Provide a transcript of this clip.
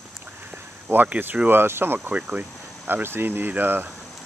Walk you through somewhat quickly. Obviously you need a